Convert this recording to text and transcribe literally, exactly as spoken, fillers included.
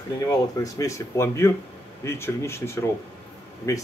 Наливал этой смеси пломбир и черничный сироп вместе.